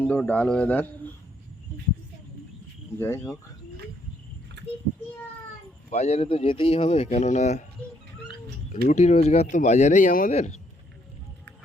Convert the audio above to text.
সুন্দর ডাল ওয়েদার। যাই হোক, বাজারে তো যেতেই হবে, কেননা রুটি রোজগার তো বাজারেই আমাদের।